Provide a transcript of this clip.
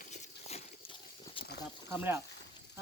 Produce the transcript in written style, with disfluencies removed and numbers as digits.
นะครับ ค่ำแล้ว